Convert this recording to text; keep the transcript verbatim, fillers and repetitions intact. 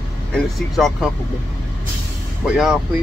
And the seats are comfortable. But y'all, please.